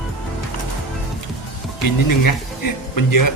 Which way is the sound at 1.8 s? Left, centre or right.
Left.